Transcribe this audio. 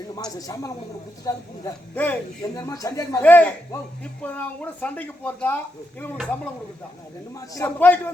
2 மாசம் சம்பளம் கொடுக்கணும், குத்துட்டாது புடுங்க. டேய். என்னமா சந்தேகமா? டேய், இப்போ நான் கூட சண்டைக்கு போறதா இல்ல உங்களுக்கு சம்பளம் கொடுக்குறதா? 2 மாசம். இல்ல போயிட்டு.